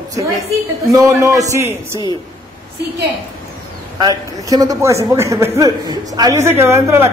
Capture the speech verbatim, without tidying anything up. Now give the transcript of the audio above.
No existe. No, no, sí, sí. ¿Sí qué? Ay, es que no te puedo decir porque alguien se quedó dentro de la